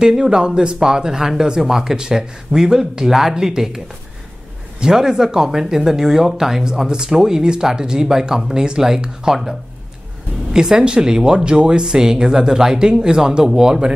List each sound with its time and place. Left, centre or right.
0.0 s speech: centre